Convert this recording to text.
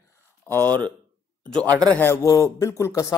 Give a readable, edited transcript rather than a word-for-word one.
और जो अडर है वो बिल्कुल कसा।